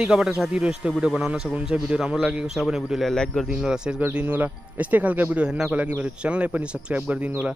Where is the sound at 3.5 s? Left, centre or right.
Centre.